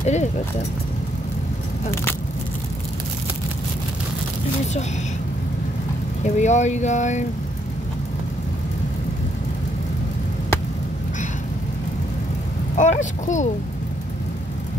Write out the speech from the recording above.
It is right there. Here we are, you guys. Oh, that's cool.